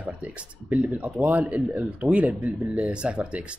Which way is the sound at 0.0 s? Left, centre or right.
Right.